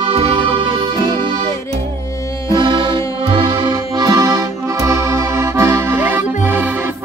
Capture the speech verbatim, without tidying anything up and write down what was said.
Creo que sin querer. Tres veces.